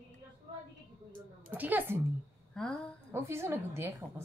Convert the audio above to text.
ঠিক আছে নি? হ্যাঁ। ও পিছনে দেখো।